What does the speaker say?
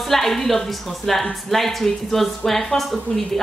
I really love this concealer. It's lightweight. It was when I first opened it, the